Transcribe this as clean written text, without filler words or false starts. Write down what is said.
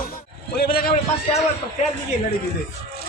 ઓલી બધા આપણે પાસે આવે પણ ત્યાર જગ્યાએ લડી દીધી.